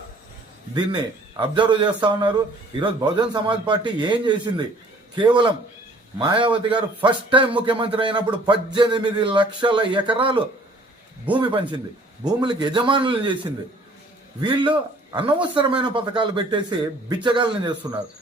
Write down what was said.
దీన్ని అబ్జర్వ్ చేస్తా ఉన్నారు. ఈరోజు బహుజన్ సమాజ్ పార్టీ ఏం చేసింది? కేవలం మాయావతి గారు ఫస్ట్ టైం ముఖ్యమంత్రి అయినప్పుడు 18 లక్షల ఎకరాలు భూమి పంచింది, భూములకి యజమానులు చేసింది. వీళ్ళు అనవసరమైన పథకాలు పెట్టేసి బిచ్చగాళ్ళని చేస్తున్నారు.